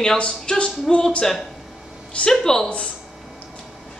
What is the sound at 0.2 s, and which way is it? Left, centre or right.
Speech, left.